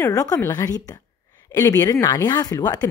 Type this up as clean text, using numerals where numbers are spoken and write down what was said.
الرقم الغريب ده اللي بيرن عليها في الوقت.